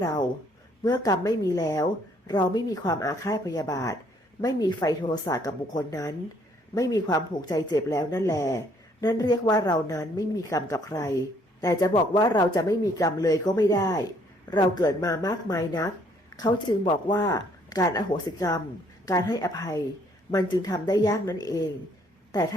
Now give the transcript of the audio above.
เรา เมื่อกรรมไม่มีแล้ว เราไม่มีความอาฆาตพยาบาท ไม่มีไฟโทสะกับบุคคลนั้น ไม่มีความผูกใจเจ็บแล้วนั่นแล นั่นเรียกว่าเรานั้นไม่มีกรรมกับใคร แต่จะบอกว่าเราจะไม่มีกรรมเลยก็ไม่ได้ เราเกิดมามากมายนัก เขาจึงบอกว่าการอโหสิกรรม การให้อภัย มันจึงทำได้ยากนั่นเอง แต่ถ้า